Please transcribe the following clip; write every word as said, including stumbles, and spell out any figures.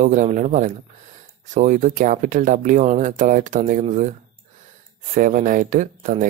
കിലോഗ്രാമിലാണ് പറയുന്നത്. സോ ഇത് capital W ആണ് എത്ര ആയിട്ട് തന്നേക്കുന്നത്? സെവൻ ആയിട്ട് തന്നേക്കുന്നത്.